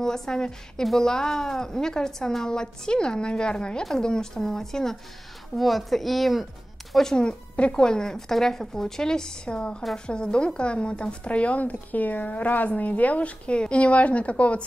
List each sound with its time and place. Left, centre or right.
0.0 s a woman's voice: centre
7.2 s a woman's voice: left